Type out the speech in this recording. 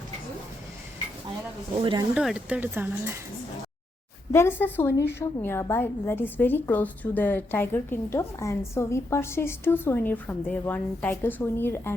ഓ, രണ്ടും അടുത്തടുത്താണല്ലേ. There is a souvenir shop nearby that is very close to the Tiger Kingdom, and so we purchased two souvenirs from there, one tiger souvenir and